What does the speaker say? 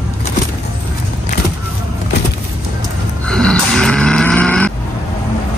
(no speech)